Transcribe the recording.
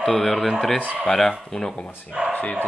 De orden 3 para 1,5. ¿Sí?